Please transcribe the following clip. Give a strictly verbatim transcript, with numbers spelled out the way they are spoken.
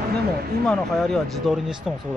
でも今の流行りは自撮りにしてもそう。